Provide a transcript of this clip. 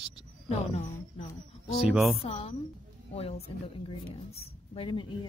No. Well, SIBO? Some oils in the ingredients. Vitamin E.